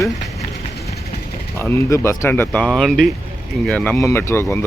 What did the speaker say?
அந்த பஸ் ஸ்டாண்டை தாண்டி இங்கே நம்ம மெட்ரோவுக்கு வந்து.